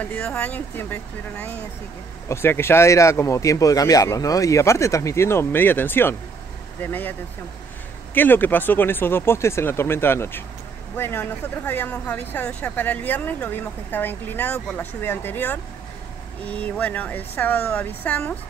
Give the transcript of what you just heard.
52 años y siempre estuvieron ahí, así que... O sea que ya era como tiempo de cambiarlos, ¿no? Y aparte transmitiendo media tensión. De media tensión. ¿Qué es lo que pasó con esos dos postes en la tormenta de anoche? Bueno, nosotros habíamos avisado ya para el viernes, lo vimos que estaba inclinado por la lluvia anterior. Y bueno, el sábado avisamos.